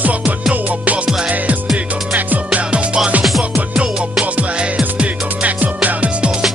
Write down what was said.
Sucker, no a buster ass nigga, max about his. Don't buy no sucker, no a buster ass nigga, max about his hustle.